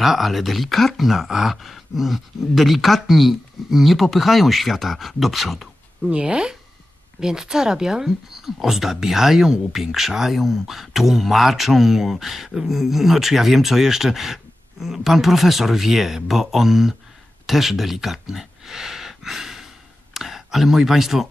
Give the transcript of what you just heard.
Ale delikatna, a delikatni nie popychają świata do przodu. Nie? Więc co robią? Ozdabiają, upiększają, tłumaczą. No, czy ja wiem, co jeszcze. Pan profesor wie, bo on też delikatny. Ale moi państwo,